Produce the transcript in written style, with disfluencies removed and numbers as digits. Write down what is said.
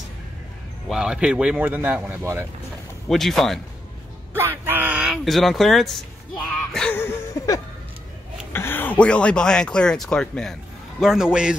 Wow, I paid way more than that when I bought it. What'd you find? Batman! Is it on clearance? Yeah. We only buy on clearance, Clark Man. Learn the ways.